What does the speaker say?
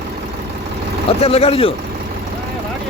અત્યારે લગાડી દો.